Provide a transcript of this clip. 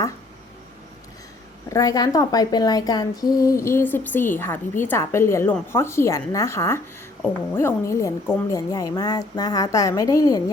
รายการต่อไปเป็นรายการที่ 24 ค่ะพี่ๆจ๋าเป็นเหรียญหลวงพ่อเขียนนะคะ โอ้ยองค์นี้เหรียญกลมเหรียญใหญ่มากนะคะ แต่ไม่ได้เหรียญ